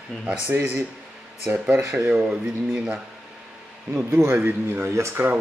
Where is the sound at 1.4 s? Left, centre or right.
Centre.